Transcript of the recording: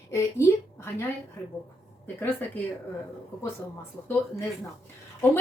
І ганяє грибок. Якраз таки кокосове масло, хто не знав.